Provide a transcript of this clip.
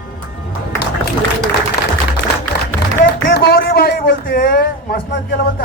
ते गोरीबाई बोलते, मसनात गेलं बोलते.